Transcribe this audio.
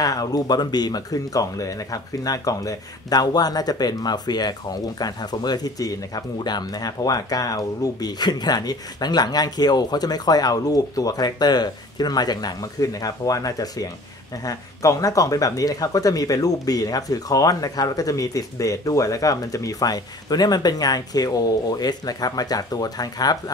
เอารูปบับเบิลบีมาขึ้นกล่องเลยนะครับขึ้นหน้ากล่องเลยเดาว่าน่าจะเป็นมาเฟียของวงการ Transformer ที่จีนนะครับงูดำนะฮะเพราะว่ากล้าเอารูปบีขึ้นขนาดนี้หลังๆงาน KO เขาจะไม่ค่อยเอารูปตัว character ที่มันมาจากหนังมาขึ้นนะครับเพราะว่าน่าจะเสี่ยงนะฮะกล่องหน้ากล่องเป็นแบบนี้นะครับก็จะมีเป็นรูป B นะครับถือค้อนนะครับแล้วก็จะมีติดเบสด้วยแล้วก็มันจะมีไฟตัวนี้มันเป็นงาน KOOS นะครับมาจากตัวทางครับ